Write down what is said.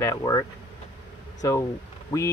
At work. So we